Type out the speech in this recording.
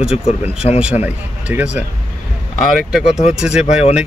যোগাযোগ করবেন, সমস্যা নাই, ঠিক আছে। আর একটা কথা হচ্ছে যে ভাই, অনেক।